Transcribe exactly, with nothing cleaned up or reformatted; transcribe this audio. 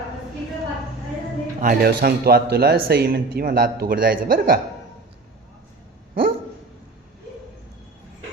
आल्यावर सांगतो आत्तूला. सई म्हणती मला आत्तूकडे जायचं बरं का. हं?